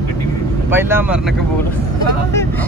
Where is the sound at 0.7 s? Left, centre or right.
Centre.